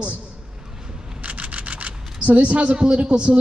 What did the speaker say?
So this has a political solution.